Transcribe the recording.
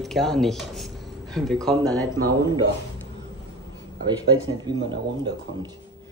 Gar nichts. Wir kommen da nicht mal runter. Aber ich weiß nicht, wie man da runterkommt.